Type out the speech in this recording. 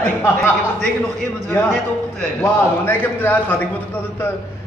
Ik heb het dingen nog in, want we hebben net opgetreden. Wauw man, nee, ik heb het eruit gehad. Ik word het altijd.